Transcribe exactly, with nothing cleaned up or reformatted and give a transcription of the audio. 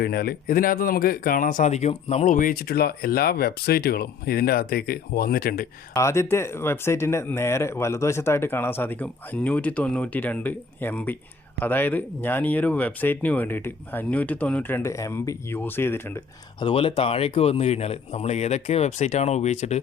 കഴിഞ്ഞാൽ ഇതിനകത്ത് നമുക്ക് കാണാൻ സാധിക്കും, നമ്മൾ ഉപയോഗിച്ചിട്ടുള്ള എല്ലാ വെബ്സൈറ്റുകളും ഇതിന്റെ അകത്തേക്ക് വന്നിട്ടുണ്ട്. ആദ്യത്തെ വെബ്സൈറ്റിന്റെ നേരെ വലതുവശത്തായിട്ട് കാണാൻ സാധിക്കും അഞ്ഞൂറ്റി തൊണ്ണൂറ്റി രണ്ട് എം ബി. അതായത് ഞാൻ ഈ ഒരു വെബ്സൈറ്റിന് വേണ്ടിയിട്ട് അഞ്ഞൂറ്റി തൊണ്ണൂറ്റി രണ്ട് M B use ചെയ്തിട്ടുണ്ട്. അതുപോലെ താഴേക്ക് വന്നു കഴിഞ്ഞാൽ നമ്മൾ ഏതൊക്കെ വെബ്സൈറ്റാണോ ഉപയോഗിച്ചിട്ട്.